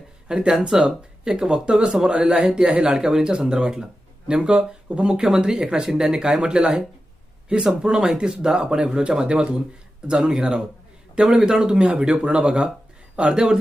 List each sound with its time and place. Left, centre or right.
0.3 s speech: centre